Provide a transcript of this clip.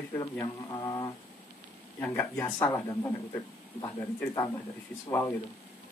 Film yang nggak biasa lah dalam tanda kutip, entah dari cerita, entah dari visual gitu.